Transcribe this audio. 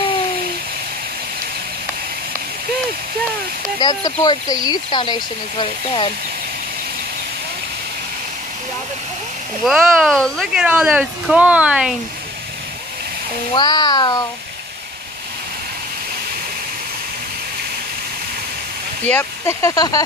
Good job, Peppa. That supports the Youth Foundation is what it said. Whoa, look at all those coins. Wow. Yep.